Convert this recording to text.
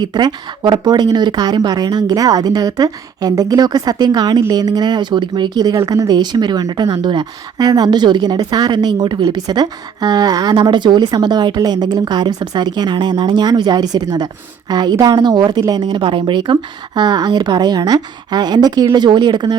ഇത്ര ഉറപ്പോടെ ഇങ്ങനെ ഒരു കാര്യം പറയണമെങ്കിൽ അതിന്റെ അകത്ത് എന്തെങ്കിലുമൊക്കെ സത്യം കാണില്ലേ എന്നിങ്ങനെ ചോദിക്കുമ്പോഴേക്കും ഇത് കേൾക്കുന്ന ദേഷ്യം വരുവാണ് കേട്ടോ നന്ദുവിന്. അതായത് നന്ദു ചോദിക്കുന്നുണ്ട്, സാർ എന്നെ ഇങ്ങോട്ട് വിളിപ്പിച്ചത് നമ്മുടെ ജോലി സംബന്ധമായിട്ടുള്ള എന്തെങ്കിലും കാര്യം സംസാരിക്കാനാണ് എന്നാണ് ഞാൻ വിചാരിച്ചിരുന്നത്, ഇതാണെന്ന് ഓർത്തില്ല എന്നിങ്ങനെ പറയുമ്പോഴേക്കും അങ്ങനെ പറയുകയാണ്, എന്റെ കീഴിൽ ജോലി എടുക്കുന്ന